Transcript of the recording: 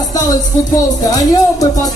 Осталась футболка, о нем бы подумал.